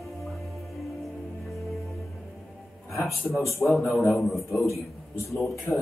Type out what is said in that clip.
Perhaps the most well-known owner of Bodiam was Lord Curzon.